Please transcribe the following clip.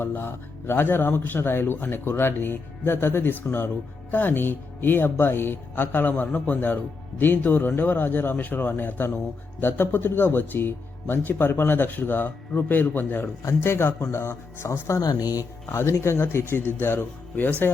వల్ల రాజా రామకృష్ణరాయలు అనే కుర్రాడిని దత్తత తీసుకున్నాడు. కానీ ఈ అబ్బాయి అకాల మరణం పొందాడు. దీంతో రెండవ రాజా రామేశ్వరరావు అనే అతను దత్తపుత్రుడిగా వచ్చి మంచి పరిపాలనా దక్షుడిగా పేరు పొందాడు. అంతేకాకుండా సంస్థానాన్ని ఆధునికంగా తీర్చిదిద్దారు. వ్యవసాయ.